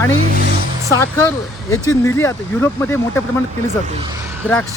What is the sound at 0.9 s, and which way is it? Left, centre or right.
Speech, centre.